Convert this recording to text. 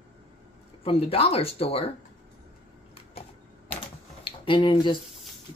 from the dollar store, and then just